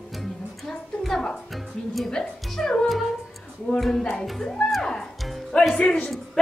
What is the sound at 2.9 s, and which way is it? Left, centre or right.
Music, centre.